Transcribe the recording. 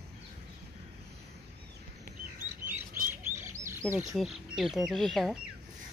ये देखिए इधर भी है।